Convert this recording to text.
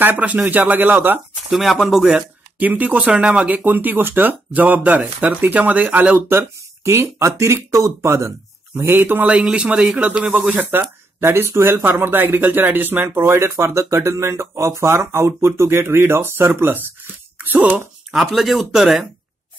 काय प्रश्न विचारला गेला होता तुम्ही आपण बघूयात. किमती कोसळण्यामागे कोणती गोष्ट जबाबदार आहे? तर तिच्यामध्ये आलं उत्तर की अतिरिक्त उत्पादन. हे तुम्हाला इंग्लिशमध्ये इकडं तुम्ही बघू शकता, that is to help farmer, the agriculture adjustment provided for the curtailment of farm output to get rid of surplus. So आपलं जे उत्तर आहे.